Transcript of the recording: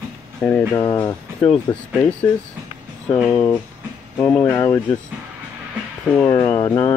And it fills the spaces. So normally I would just pour